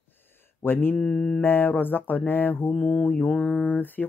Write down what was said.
ومما رزقناهم ينفقون.